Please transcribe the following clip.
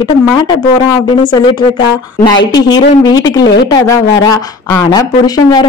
கிட்ட மாட்ட போறான் அப்படின்னு சொல்லிட்டு இருக்கா. நைட்டு ஹீரோயின் வீட்டுக்கு லேட்டா தான் வரா. ஆனா புருஷன்காரன்